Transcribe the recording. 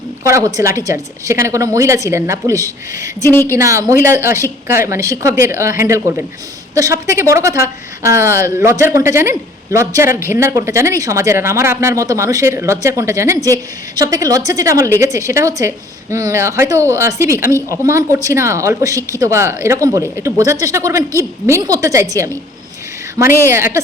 করা হচ্ছে লাঠিচার্জ, সেখানে কোনো মহিলা ছিলেন না, পুলিশ, যিনি কিনা মহিলা শিক্ষা মানে শিক্ষকদের হ্যান্ডেল করবেন। তো সব থেকে বড় কথা, লজ্জার কোনটা জানেন? লজ্জার আর ঘেন্নার কোনটা জানেন এই সমাজের আর আমার আপনার মতো মানুষের লজ্জার কোনটা জানেন? যে সব থেকে লজ্জা যেটা আমার লেগেছে সেটা হচ্ছে, হয়তো সিভিক, আমি অপমান করছি না অল্প শিক্ষিত বা এরকম বলে, একটু বোঝার চেষ্টা করবেন কি মিন করতে চাইছি আমি। মানে একটা।